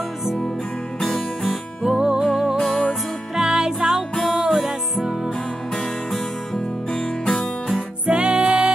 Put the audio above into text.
Gozo traz ao coração.